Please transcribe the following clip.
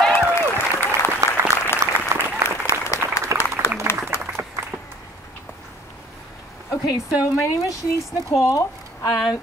Okay, so my name is Shanice Nicole.